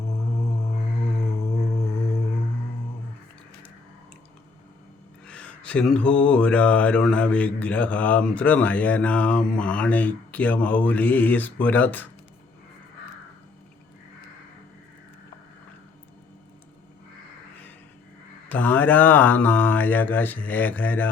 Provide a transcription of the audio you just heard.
സിന്ധൂരാരുണവിഗ്രഹാം ത്രിനയനാം മാണിക്യമൗലീസ്ഫുരത്. താരാനായകശേഖരാ.